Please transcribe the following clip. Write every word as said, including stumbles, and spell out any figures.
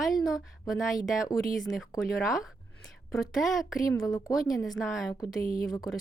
Вона йде у різних кольорах. Проте, крім Великодня, не знаю, куди її використовувати.